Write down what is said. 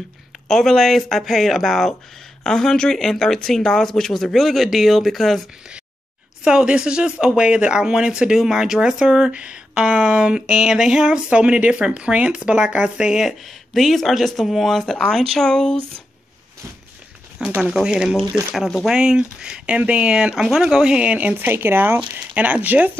Overlays, I paid about $113, which was a really good deal because so this is just a way that I wanted to do my dresser. And they have so many different prints, but like I said, these are just the ones that I chose. I'm going to go ahead and move this out of the way. And then I'm going to go ahead and take it out. And I just